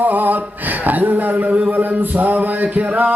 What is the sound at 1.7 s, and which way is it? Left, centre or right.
Music, right.